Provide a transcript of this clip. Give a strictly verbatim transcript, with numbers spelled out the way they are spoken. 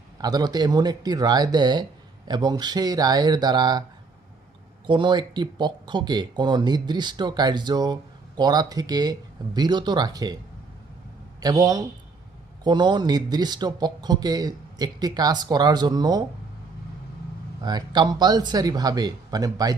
আদালতে এমন একটি রায় দেয় এবং সেই রায়ের দ্বারা কোনো একটি পক্ষকে কোনো নির্দিষ্ট কার্য করা থেকে বিরত রাখে এবং কোনো নির্দিষ্ট পক্ষকে একটি কাজ করার জন্য কম্পালসারিভাবে, মানে।